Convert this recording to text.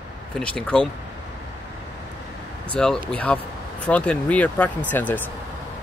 Finished in chrome. As well, we have front and rear parking sensors.